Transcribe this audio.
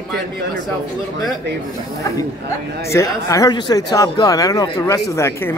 Remind me of myself a little bit. Say, I heard you say Top Gun. I don't know if the rest of that came